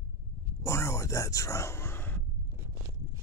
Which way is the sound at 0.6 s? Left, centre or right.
Left.